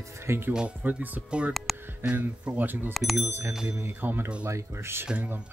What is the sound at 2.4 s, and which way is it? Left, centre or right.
Speech, right.